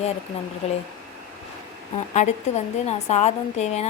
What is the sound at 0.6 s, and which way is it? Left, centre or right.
Speech, left.